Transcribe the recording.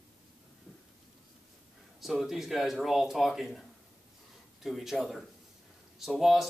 So that these guys are all talking to each other. So loss